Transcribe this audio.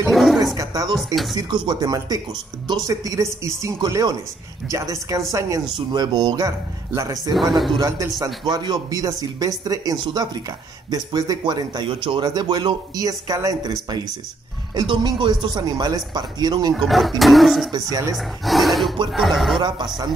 Felinos rescatados en circos guatemaltecos, 12 tigres y 5 leones, ya descansan en su nuevo hogar, la Reserva Natural del Santuario Vida Silvestre en Sudáfrica, después de 48 horas de vuelo y escala en 3 países. El domingo estos animales partieron en compartimentos especiales del aeropuerto La Aurora, pasando